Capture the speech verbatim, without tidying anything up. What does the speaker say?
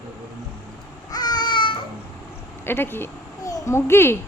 এটা কি মুরগি?